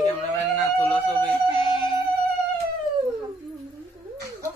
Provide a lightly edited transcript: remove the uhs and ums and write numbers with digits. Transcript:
Cameraman না, তুলো ছবি।